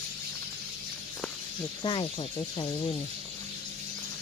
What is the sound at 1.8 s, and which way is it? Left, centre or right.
Speech, left.